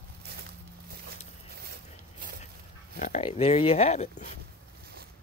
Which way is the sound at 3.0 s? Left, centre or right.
Left.